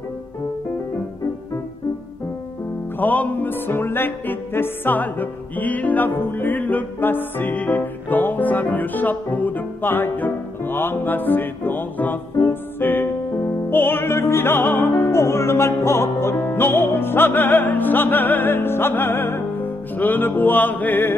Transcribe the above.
Comme son lait était sale, il a voulu le passer dans un vieux chapeau de paille ramassé dans un fossé. Oh le vilain, oh le malpropre, non jamais, jamais, jamais, je ne boirai.